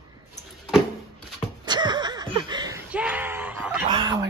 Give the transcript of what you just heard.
Yeah! Wow.